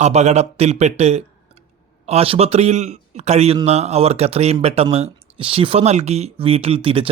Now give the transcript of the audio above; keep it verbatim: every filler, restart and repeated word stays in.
അപകടത്തിൽപ്പെട്ട് ആശുപത്രിയിൽ കഴിയുന്ന അവർക്ക് എത്രയും പെട്ടെന്ന് ശിഫ നൽകി വീട്ടിൽ തിരിച്ച്.